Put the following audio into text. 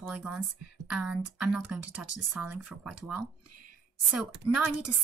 Polygons, and I'm not going to touch the styling for quite a while. So now I need to